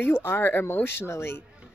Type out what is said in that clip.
You are emotionally.